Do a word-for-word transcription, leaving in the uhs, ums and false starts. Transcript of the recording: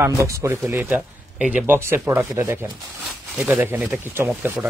Unbox করে ফেলি। এটা এই যে বক্সের প্রোডাক্ট, এটা দেখেন, এটা দেখেন, এটা কি চমৎকার প্রোডাক্ট।